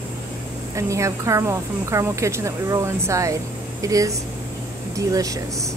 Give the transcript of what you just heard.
And you have caramel from Caramel Kitchen that we roll inside. It is delicious.